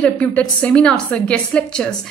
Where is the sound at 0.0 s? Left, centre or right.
Centre.